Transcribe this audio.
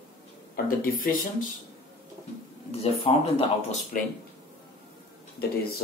Are the depressions. These are found in the outer plane, that is.